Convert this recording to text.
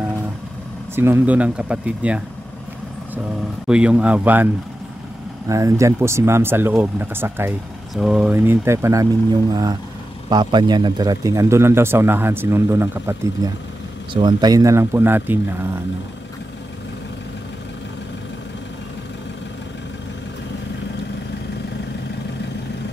Sinundo ng kapatid niya. So, po yung van. Nandyan po si ma'am sa loob nakasakay. So, hinintay pa namin yung papa niya na darating. Andun lang daw sa unahan, sinundo ng kapatid niya. So, antayin na lang po natin na ano.